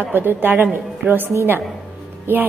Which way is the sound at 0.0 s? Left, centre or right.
Right.